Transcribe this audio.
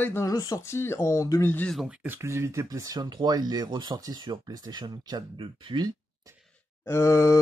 D'un jeu sorti en 2010, donc exclusivité PlayStation 3, il est ressorti sur PlayStation 4 depuis.